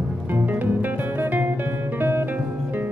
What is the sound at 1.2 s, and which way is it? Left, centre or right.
Music, right.